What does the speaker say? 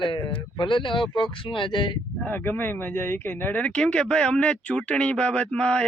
ભલે ને અપક્ષમાં જાય. હા, ગમે એ મજા, એ કઈ નડે ને. કેમ કે ભાઈ, અમને ચૂંટણી બાબતમાં.